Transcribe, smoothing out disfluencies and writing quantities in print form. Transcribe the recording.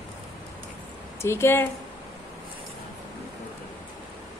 ठीक है।